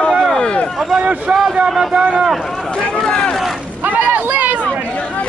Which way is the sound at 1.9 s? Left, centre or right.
Right.